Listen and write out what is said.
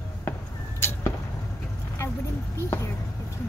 I wouldn't be here if you